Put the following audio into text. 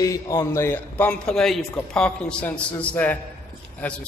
On the bumper there, you've got parking sensors there, as we